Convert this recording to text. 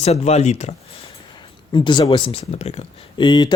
2 літра. МТЗ-80, наприклад. І